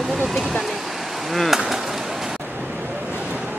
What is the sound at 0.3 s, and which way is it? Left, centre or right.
Speech, centre.